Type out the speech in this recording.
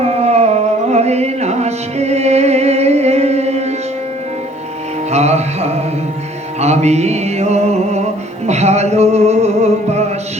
হয় না শেষ। আহা, আমিও ভালোবাসি।